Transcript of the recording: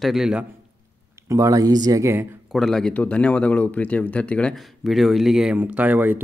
ಇರಲಿಲ್ಲ, ಭಾಳ ಈಸಿಯಾಗಿ ಕೊಡಲಾಗಿತ್ತು. ಧನ್ಯವಾದಗಳು ಪ್ರೀತಿಯ ವಿದ್ಯಾರ್ಥಿಗಳೇ. ವಿಡಿಯೋ ಇಲ್ಲಿಗೆ ಮುಕ್ತಾಯವಾಯಿತು.